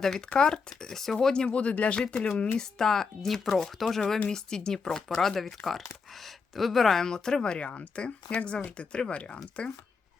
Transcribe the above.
Від карт сьогодні буде для жителів міста Дніпро. Хто живе в місті Дніпро? Порада від карт. Вибираємо три варіанти. Як завжди, три варіанти.